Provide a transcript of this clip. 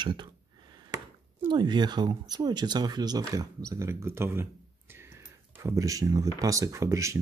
No i wjechał. Słuchajcie, cała filozofia. Zegarek gotowy. Fabrycznie nowy pasek, fabrycznie.